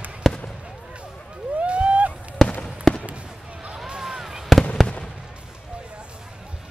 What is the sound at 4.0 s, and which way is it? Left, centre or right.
Fireworks, centre.